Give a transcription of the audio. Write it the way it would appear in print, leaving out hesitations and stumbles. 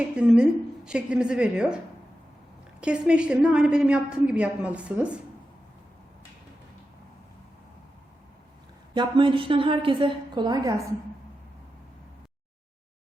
Şeklimizi veriyor. Kesme işlemini aynı benim yaptığım gibi yapmalısınız. Yapmayı düşünen herkese kolay gelsin.